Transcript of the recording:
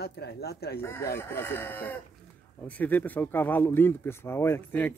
Lá atrás, da traseira do carro. Você vê, pessoal, o cavalo lindo, pessoal. Olha que tem aqui.